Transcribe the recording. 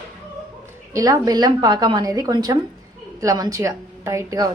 ఇలా బెల్లం పాకం అనేది కొంచెం ఇట్లా మంచిగా టైట్గా.